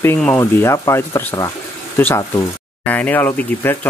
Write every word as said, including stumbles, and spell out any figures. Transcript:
Mau di apa itu terserah. Itu satu. Nah, ini kalau piggyback.